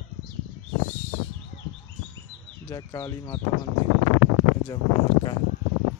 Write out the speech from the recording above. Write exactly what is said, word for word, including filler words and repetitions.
जय काली माता मंदिर जवाहर का है।